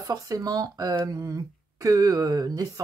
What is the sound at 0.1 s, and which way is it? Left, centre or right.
Speech, right.